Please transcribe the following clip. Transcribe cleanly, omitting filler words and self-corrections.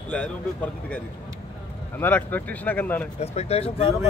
അല്ല, അതിനു മുമ്പ് പറഞ്ഞിട്ട് കാര്യമില്ല. എന്നാൽ എക്സ്പെക്ടേഷൻ ഒക്കെ എന്താണ്? എക്സ്പെക്ടേഷൻ. ദൈവമേ.